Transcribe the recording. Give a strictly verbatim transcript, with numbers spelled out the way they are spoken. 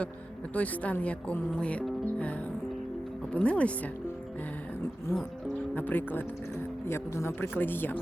Той стан, в якому ми е, опинилися, е, ну, наприклад, е, я буду на прикладі я.